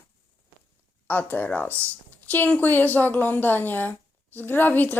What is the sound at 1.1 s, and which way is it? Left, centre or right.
Speech, left.